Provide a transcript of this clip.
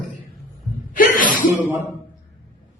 Shivakumar.